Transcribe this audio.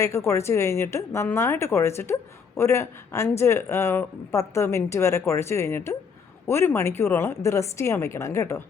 ഒക്കെ കുഴച്ച് കഴിഞ്ഞിട്ട് നന്നായിട്ട് കുഴച്ചിട്ട് ഒരു 5-10 മിനിറ്റ് വരെ കുഴച്ച് കഴിഞ്ഞിട്ട് 1 മണിക്കൂറോളം ഇത് റെസ്റ്റ് ചെയ്യാൻ വെക്കണം കേട്ടോ.